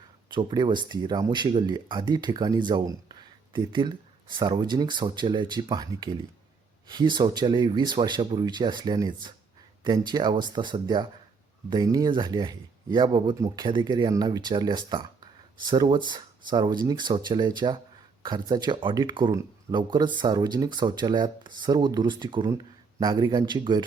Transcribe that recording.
चोपडे वस्ती, रामोशी गल्ली आदी ठिकाणी जाऊन तेथील सार्वजनिक शौचालयाची पाहणी केली. ही शौचालये 20 वर्षापूर्वीची असल्यानेच त्यांची अवस्था सध्या दयनीय झाली आहे. याबाबत मुख्याधिकारी यांना विचारले असता सर्वच सार्वजनिक शौचालयाच्या खर्चाचे ऑडिट करून लवकरच सार्वजनिक शौचालयात सर्व दुरुस्ती करून नागरिकांची गैर.